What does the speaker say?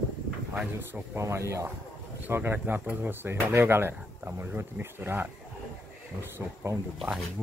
Mais um sopão aí, ó. Só gratidão a todos vocês. Valeu, galera. Tamo junto e misturado no sopão do bairro.